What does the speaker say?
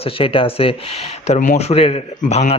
সেটা আছে, তারপর মসুরের ভাঙা।